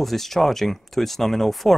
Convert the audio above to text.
Its charging to its nominal 4